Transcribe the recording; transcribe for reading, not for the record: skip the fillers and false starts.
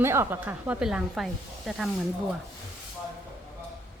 ไม่ออกหรอกค่ะว่าเป็นรางไฟจะทำเหมือนบัว